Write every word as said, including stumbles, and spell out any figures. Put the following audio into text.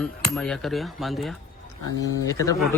मग या करूया, बांधूया आणि एकत्र फोटो.